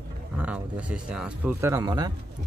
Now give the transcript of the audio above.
Mana audio sistemasi, pultlar ham bor, a?